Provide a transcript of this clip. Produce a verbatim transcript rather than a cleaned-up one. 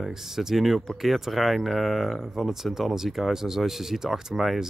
Ik zit hier nu op het parkeerterrein van het Sint-Anna ziekenhuis en zoals je ziet achter mij is